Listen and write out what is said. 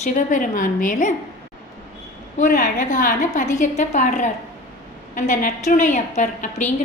சிவபெருமான் மேலே ஒரு அழகான பதிகத்தை பாடுறார். அந்த நற்றுணையப்பர் அப்படிங்கிற.